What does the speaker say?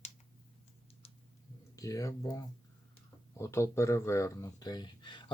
Гебо. Отал перевернутий.